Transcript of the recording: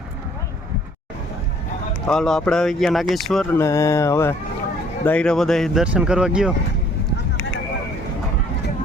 હાલો, આપણે આવી ગયા નાગેશ્વર ને હવે દાયરા બધા દર્શન કરવા ગયો.